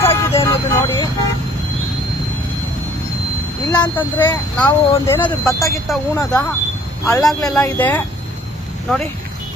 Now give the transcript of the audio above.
ಆಗಿದೆ ಅನ್ನೋದು ನೋಡಿ. ಇಲ್ಲ ಅಂತಂದ್ರೆ ನಾವು ಒಂದೇನಾದ್ರು ಭತ್ತ ಗಿತ್ತ ಉಣೋದ ಹಳ್ಳಾಗ್ಲೆಲ್ಲ ಇದೆ ನೋಡಿ.